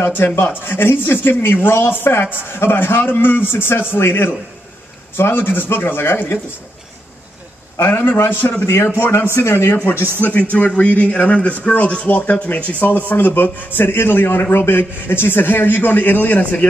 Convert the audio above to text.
About $10. And he's just giving me raw facts about how to move successfully in Italy. So I looked at this book and I was like, I gotta get this thing. And I remember I showed up at the airport, and I'm sitting there in the airport just flipping through it, reading, and I remember this girl just walked up to me, and she saw the front of the book, said Italy on it real big, and she said, hey, are you going to Italy? And I said, yes.